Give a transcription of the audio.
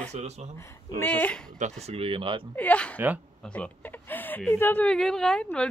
Dass wir das machen? Oder Nee. Dachtest du, wir gehen reiten? Ja. Ja? Achso. Ich dachte, wir gehen reiten, weil